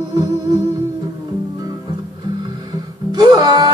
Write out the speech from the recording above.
(no speech)